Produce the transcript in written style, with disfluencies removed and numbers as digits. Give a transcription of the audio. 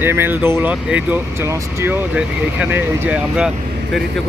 ML দৌলত, এই লঞ্চটিও এখানে এই যে আমরা ফেরিতে।